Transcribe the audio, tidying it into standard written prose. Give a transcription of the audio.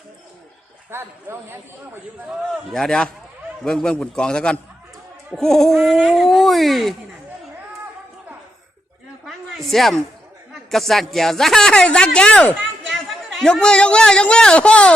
เดี๋ยวเดี๋ยว เบิ่งบุญกองซะก่อน โอ้โหย แซมกับสร้างแก้ว สร้างแก้ว ยกมือ ยกมือ ยกมือ โอ้โห